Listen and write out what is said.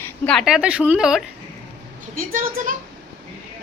গাটা এত সুন্দর। খেতে ইচ্ছা করছে না।